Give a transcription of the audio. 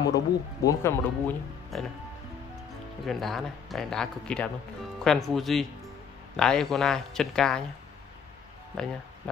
Một đầu bu, 4 khoen một đầu bu nhé. Đây này. Viên đá này, đây đá cực kỳ đẹp luôn. Khoen Fuji, đá Econai, chân K nhé. Đây nhá.